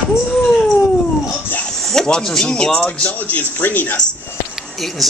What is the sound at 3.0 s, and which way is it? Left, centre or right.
Speech, left.